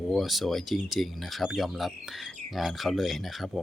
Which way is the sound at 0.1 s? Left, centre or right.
Centre.